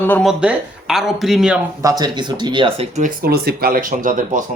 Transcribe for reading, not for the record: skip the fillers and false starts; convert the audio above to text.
মধ্যে আরো প্রিমিয়াম ধাঁচের কিছু টিভি আছে, একটু এক্সক্লুসিভ কালেকশন যাদের পছন্দ।